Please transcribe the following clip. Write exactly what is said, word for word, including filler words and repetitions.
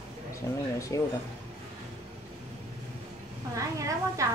Sao nó nhỏ xíu rồi. Hồi nãy nghe nó quá trời.